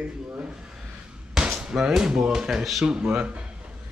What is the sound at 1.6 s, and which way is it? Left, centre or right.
Speech, centre.